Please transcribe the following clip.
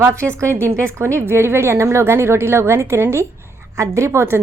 Of చేసుకొని దింపేసుకొని వేడివేడి అన్నంలో కానీ రోటీలో కానీ తినండి, అద్రిపోతుంది.